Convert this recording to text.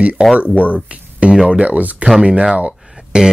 artwork, you know, that was coming out.